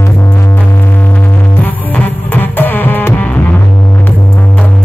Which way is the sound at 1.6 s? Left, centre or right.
Left.